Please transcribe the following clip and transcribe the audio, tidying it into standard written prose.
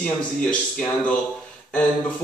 TMZ-ish scandal. And before